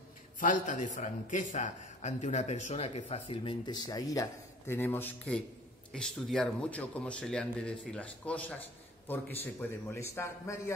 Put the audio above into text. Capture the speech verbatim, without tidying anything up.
Falta de franqueza ante una persona que fácilmente se aira. Tenemos que estudiar mucho cómo se le han de decir las cosas, porque se puede molestar. María.